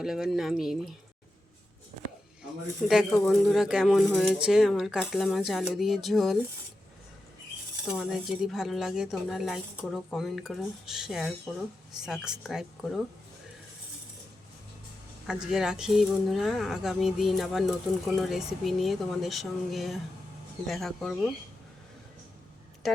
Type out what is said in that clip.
এবার নামিয়ে নিই। দেখো বন্ধুরা কেমন হয়েছে আমার কাতলা মাছ আলু দিয়ে ঝোল। তোমাদের যদি ভালো লাগে তোমরা লাইক করো, কমেন্ট করো, শেয়ার করো, সাবস্ক্রাইব করো। আজকে রাখি বন্ধুরা, আগামী দিন আবার নতুন কোনো রেসিপি নিয়ে তোমাদের সঙ্গে দেখা করব।